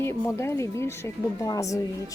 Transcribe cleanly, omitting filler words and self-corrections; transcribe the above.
Моделі більш якби базові.